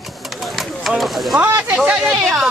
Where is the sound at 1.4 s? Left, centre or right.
Right.